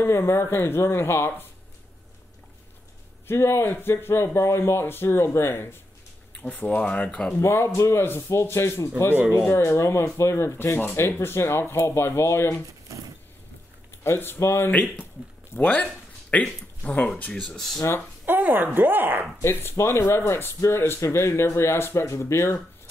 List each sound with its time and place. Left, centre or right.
0.0 s speech: left
3.3 s speech: left; by 7.3 s centre
7.3 s speech: left
12.9 s vehicle: right
14.0 s speech: left
14.7 s speech: left
15.5 s a sound: left
16.8 s speech: left
17.3 s speech: centre
18.2 s speech: right
19.4 s speech: left